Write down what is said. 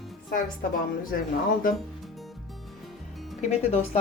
Servis tabağımın üzerine aldım. Kıymetli dostlar,